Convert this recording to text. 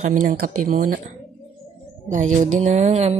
Kami ng kape muna. Layo din ang aming.